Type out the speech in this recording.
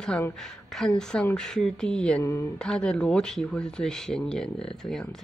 常看上去第一眼，它的裸体会是最显眼的这个样子。